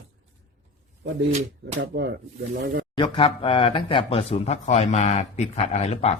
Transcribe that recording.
ก็ดีนะครับว่าเดือดร้อนก็ ยกครับตั้งแต่เปิดศูนย์พักคอยมาติดขัดอะไรหรือเปล่า